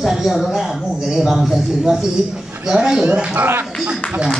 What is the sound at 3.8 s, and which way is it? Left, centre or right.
Speech, right.